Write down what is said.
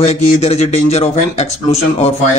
है कि there is a danger of an explosion और फायर।